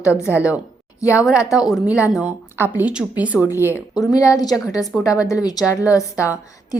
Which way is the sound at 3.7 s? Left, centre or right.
Centre.